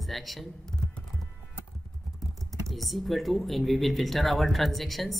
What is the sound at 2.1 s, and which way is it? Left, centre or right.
Speech, centre.